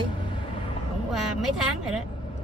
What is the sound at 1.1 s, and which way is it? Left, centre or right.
Speech, centre.